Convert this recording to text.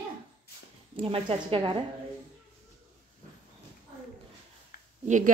ये हमारी चाची का घर है। ये।